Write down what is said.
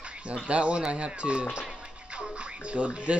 Now that one I have to go this.